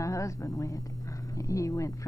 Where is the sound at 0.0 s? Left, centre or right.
Left.